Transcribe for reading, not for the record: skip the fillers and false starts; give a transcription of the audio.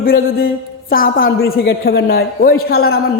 যদি চা পান বিড়ি সিগারেট খাবেন নাই, ওই শালার আমার।